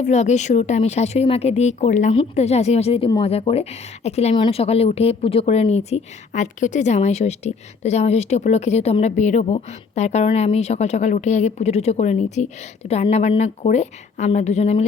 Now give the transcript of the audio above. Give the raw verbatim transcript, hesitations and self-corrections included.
ব্লগের শুরুটা আমি শাশুড়ি মাকে দিয়েই করলাম। তো শাশুড়ি মার সাথে একটু মজা করে, অ্যাকচুয়ালি আমি অনেক সকালে উঠে পুজো করে নিয়েছি। আজকে হচ্ছে জামাই ষষ্ঠী। তো জামাই ষষ্ঠী উপলক্ষে যেহেতু আমরা বেরোবো, তার কারণে আমি সকাল সকাল উঠে আগে পুজো টুজো করে নিয়েছি। তো রান্না বান্না করে আমরা দুজনে মিলে।